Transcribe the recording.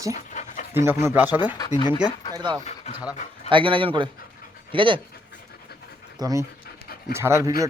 তিন রকমের ব্রাশ হবে তিনজনকে। দাঁড়াও, ঝাড়া একজন একজন করে, ঠিক আছে? তো আমি ঝাড়ার ভিডিও।